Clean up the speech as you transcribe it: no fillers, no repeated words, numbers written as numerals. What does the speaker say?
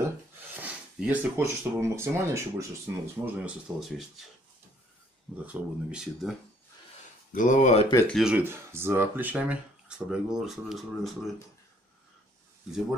Да? Если хочешь, чтобы максимально еще больше растянулось, можно ее со стола свесить. Вот так свободно висит, да? Голова опять лежит за плечами. Расслабляй голову, расслабляй, расслабляй, расслабляй. Где больно?